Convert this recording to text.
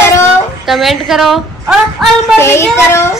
करो, कमेंट करो और शेयर करो।